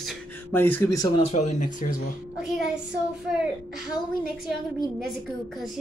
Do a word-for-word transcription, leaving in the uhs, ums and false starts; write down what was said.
My niece could be someone else for Halloween next year as well. Okay, guys, so for Halloween next year, I'm gonna be Nezuko because